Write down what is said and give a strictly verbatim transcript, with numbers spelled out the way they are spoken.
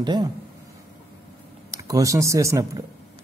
అంటే క్వశ్చన్స్ చేసినప్పుడు.